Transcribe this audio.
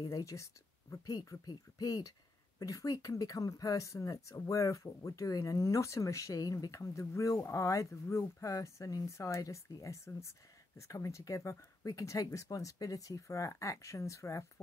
They just repeat, repeat, repeat. But if we can become a person that's aware of what we're doing and not a machine, become the real I, the real person inside us, the essence that's coming together, we can take responsibility for our actions, for our